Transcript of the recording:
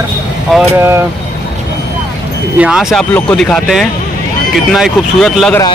और यहाँ से आप लोग को दिखाते हैं कितना ही खूबसूरत लग रहा है।